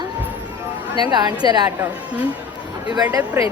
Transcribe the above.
ഞാൻ കാണിച്ചു തരാം കേട്ടോ. ഇവിടെ.